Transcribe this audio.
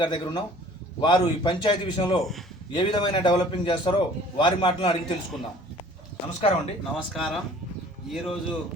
గారి దగ్గర ఉన్నాం. వారు ఈ పంచాయతీ విషయంలో ఏ విధమైన డెవలపింగ్ చేస్తారో వారి మాటలను అడిగి తెలుసుకుందాం. నమస్కారం అండి. నమస్కారం. ఈరోజు